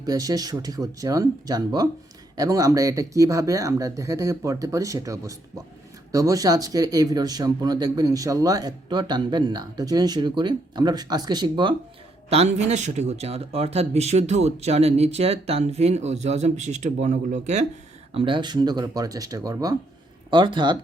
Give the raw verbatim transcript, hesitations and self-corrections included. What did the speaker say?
পেশের সঠিক উচ্চারণ জানব এবং আমরা এটা কিভাবে আমরা দেখে দেখে পড়তে পারি সেটাও বুঝবো। তো অবশ্যই আজকের এই ভিডিওটি সম্পূর্ণ দেখবেন ইনশাল্লাহ, একটু টানবেন না। তো চলুন শুরু করি। আমরা আজকে শিখব তানভিনের সঠিক উচ্চারণ, অর্থাৎ বিশুদ্ধ উচ্চারণের নিচে তানভিন ও জজম বিশিষ্ট বর্ণগুলোকে আমরা সুন্দর করে পড়ার চেষ্টা করব। অর্থাৎ।